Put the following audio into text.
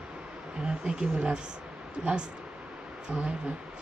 And I think it will last forever.